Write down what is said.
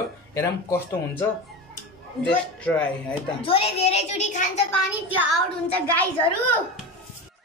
हेरौँ कस्तो हुन्छ। Let's try है त। जसले धेरैचोटि खान्छ पानी त्यो आउट हुन्छ गाइजहरू।